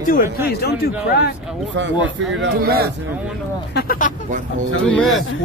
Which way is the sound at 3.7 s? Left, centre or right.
Left.